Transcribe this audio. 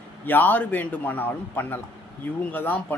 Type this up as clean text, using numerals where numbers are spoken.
யார் வேண்டுமானாலும் பண்ணலாம். இவங்க தான்.